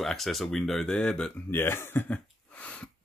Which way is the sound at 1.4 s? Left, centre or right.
Left.